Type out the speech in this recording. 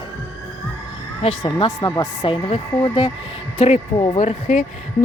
Бачите, в нас на басейн виходить, три поверхи.